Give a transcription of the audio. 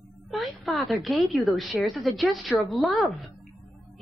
My father gave you those shares as a gesture of love.